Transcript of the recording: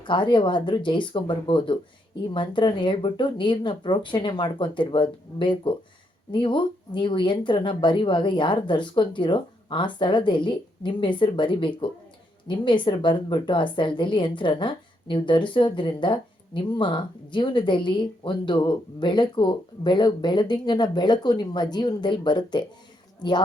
ಕಾರ್ಯವಾದರೂ ಜಯಿಸ್ಕೊಂಬರ್ಬೋದು. ಈ ಮಂತ್ರನ ಹೇಳ್ಬಿಟ್ಟು ನೀರನ್ನ ಪ್ರೋಕ್ಷಣೆ ಮಾಡ್ಕೊತಿರ್ಬೋದು ಬೇಕು. ನೀವು ಯಂತ್ರನ ಬರೆಯುವಾಗ ಯಾರು ಧರಿಸ್ಕೊತೀರೋ ಆ ಸ್ಥಳದಲ್ಲಿ ನಿಮ್ಮ ಹೆಸರು ಬರಿಬೇಕು. ನಿಮ್ಮ ಹೆಸರು ಬರೆದ್ಬಿಟ್ಟು ಆ ಸ್ಥಳದಲ್ಲಿ ಯಂತ್ರನ ನೀವು ಧರಿಸೋದ್ರಿಂದ ನಿಮ್ಮ ಜೀವನದಲ್ಲಿ ಒಂದು ಬೆಳಕು, ಬೆಳದಿಂಗನ ಬೆಳಕು ನಿಮ್ಮ ಜೀವನದಲ್ಲಿ ಬರುತ್ತೆ. ಯಾವ.